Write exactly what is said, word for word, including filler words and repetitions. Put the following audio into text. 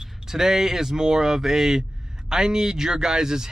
Today is more of a, I need your guys'